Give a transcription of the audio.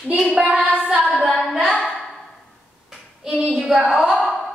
Di bahasa Belanda ini juga O.